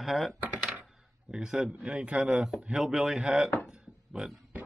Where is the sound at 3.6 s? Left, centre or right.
Centre.